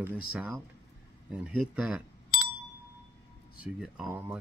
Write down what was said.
This out and hit that so you get all my